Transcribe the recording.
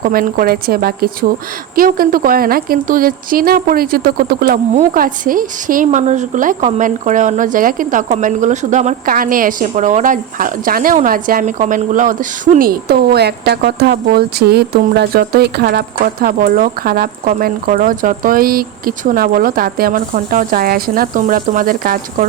Comment করেছে বা কিছু, কেউ কিন্তু করে না। কিন্তু যে চীনা পরিচিত কতগুলো মুখ আছে, সেই মানুষগুলাই কমেন্ট করে অন্য জায়গায়, কিন্তু কমেন্টগুলো শুধু আমার কানে এসে পড়ে, ওরা জানেও না যে আমি কমেন্টগুলো ওদের শুনি। তো একটা কথা বলছি, তোমরা যতই খারাপ কথা বলো, খারাপ কমেন্ট করো, যতই কিছু না বলো, তাতে আমার ঘন্টাও যায় আসে না। তোমরা তোমাদের কাজ করো।